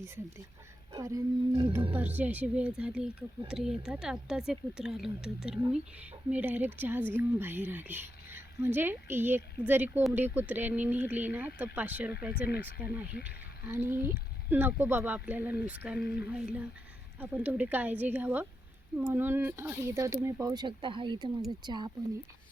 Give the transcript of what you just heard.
सध्या, कारण दुपारची अशी वेळ झाली का कुत्री येतात. आत्ताच एक कुत्रं आलं होतं, तर मी मी डायरेक्ट चहाच घेऊन बाहेर आले. म्हणजे एक जरी कोंबडी कुत्र्यांनी नेली ना तर 500 रुपयाचं नुकसान आहे आणि नको बाबा आपल्याला नुकसान व्हायला, आपण थोडी काळजी घ्यावं म्हणून. इथं तुम्ही पाहू शकता, हा इथं माझा चहा पण आहे.